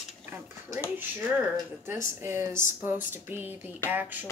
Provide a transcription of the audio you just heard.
I'm pretty sure that this is supposed to be the actual